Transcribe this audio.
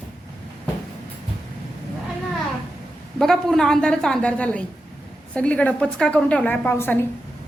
बघा, पूर्ण अंधारच अंधार झालाय सगळीकडं, पचका करून ठेवलाय पावसाने.